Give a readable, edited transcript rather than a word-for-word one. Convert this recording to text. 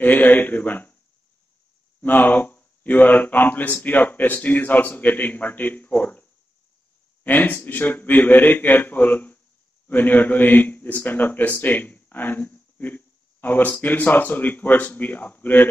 AI driven. Now your complexity of testing is also getting multifold. Hence, you should be very careful when you are doing this kind of testing, and our skills also requires to be upgraded.